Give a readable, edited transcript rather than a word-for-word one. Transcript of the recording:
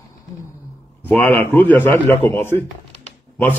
Voilà, Claudia, ça a déjà commencé.